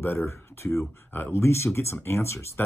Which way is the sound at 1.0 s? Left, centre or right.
Left.